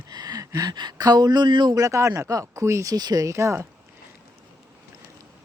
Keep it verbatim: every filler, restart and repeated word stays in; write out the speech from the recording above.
เขารุ่นลูกแล้วก็หน่อยก็คุยเฉยๆก็